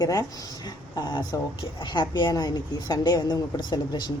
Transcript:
So okay, ஹாப்பியாக நான் இன்றைக்கி சண்டே வந்து உங்கள் கூட செலிப்ரேஷன்.